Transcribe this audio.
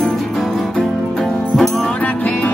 Por aquel.